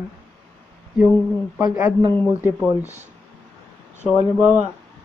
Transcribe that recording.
Yung pag-add ng multiples. So, halimbawa,